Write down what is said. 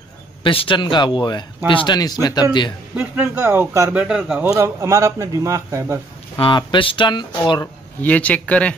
Piston का वो है, पिस्टन इसमें तब्दील है, पिस्टन का और कार्बोरेटर का, और हमारा अपने दिमाग का है बस। हाँ पिस्टन। और ये चेक करें।